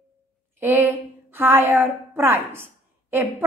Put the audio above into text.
A higher price. A.